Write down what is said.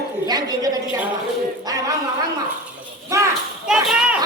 ஏன் எங்க கட்டிக்கிறாங்க? வாங்கம்மா, வாங்கம்மா. அம்மா. தாத்தா.